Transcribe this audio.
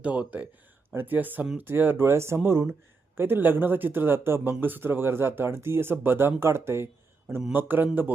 होते आणि तिच्या डोळ्यासमोरून काहीतरी लग्नाचं चित्र जातं, मंगळसूत्र वगैरे जातं आणि ती असं बदाम काढते आणि मकरंद.